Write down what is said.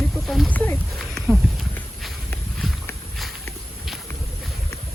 Dito campsite.